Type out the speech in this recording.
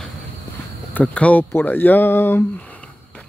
Cacao por allá.